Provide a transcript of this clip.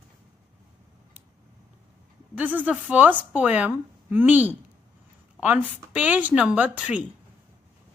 This is the first poem, Me, on page number 3.